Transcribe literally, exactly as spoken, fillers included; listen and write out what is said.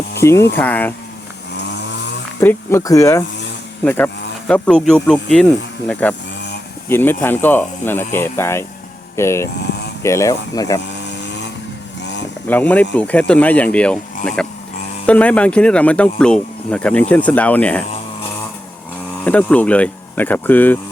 ขิงข่า พริกมะเขือ นะครับเราปลูกอยู่ปลูกกินนะครับ กินไม่ทันก็นั่นนะแก่ตายแก่แก่แล้วนะครับ นะครับ เราไม่ได้ปลูกแค่ต้นไม้อย่างเดียวนะครับ ต้นไม้บางชนิดเราไม่ต้องปลูกนะครับ อย่างเช่นสะเดาเนี่ยฮะ ไม่ต้องปลูกเลยนะครับ คือ